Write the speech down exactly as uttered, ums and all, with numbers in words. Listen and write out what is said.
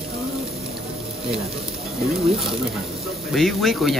Đây là bí quyết của nhà hàng. Bí quyết của nhà.